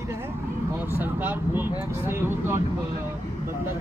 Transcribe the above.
रहे और सरकार भी इससे बदला।